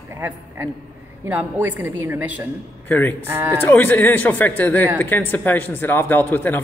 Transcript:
have, and you know, I'm always going to be in remission. Correct. It's always an initial factor. The cancer patients that I've dealt with, and I've